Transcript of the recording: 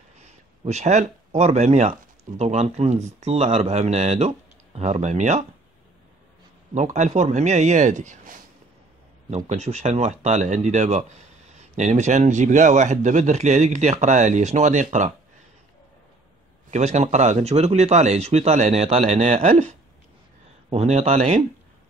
وشحال؟ و400. donc غنطلع 4 من هادو، ها 400، donc 1400 هي هادي. donc كنشوف شحال من واحد طالع عندي دابا. يعني مثلا نجيب كاع واحد دابا، درت ليه هادي، قلت ليه قراها ليا، شنو غادي يقرا؟ كيفاش كنقرا؟ كنشوف هادوك اللي طالعين، شكون اللي طالع هنايا؟ طالع هنايا 1000، وهنايا طالعين.